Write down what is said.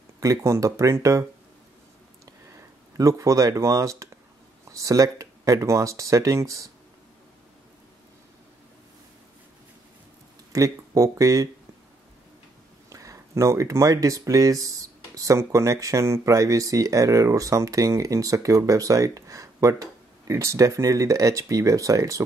Click on the printer, look for the advanced, select advanced settings, click OK. Now it might display some connection privacy error or something insecure website, but it's definitely the HP website. So